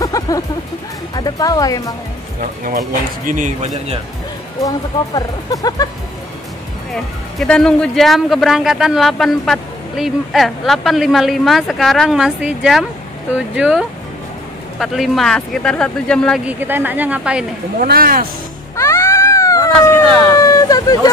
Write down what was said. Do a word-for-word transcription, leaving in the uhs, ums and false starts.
Ada pawai emangnya. Ngamal uang segini banyaknya. Uang sekoper. Oke, kita nunggu jam keberangkatan delapan empat lima, eh delapan lima lima, sekarang masih jam tujuh empat puluh lima, sekitar satu jam lagi. Kita enaknya ngapain nih? Ke Monas. Ah, Monas kita. Satu jam.